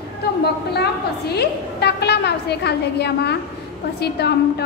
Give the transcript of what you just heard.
તો મકલમ પછી ટકલમ આવશે ખાલી જગ્યામાં, પછી ટમ.